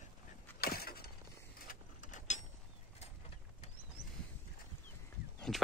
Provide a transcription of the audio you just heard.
A gente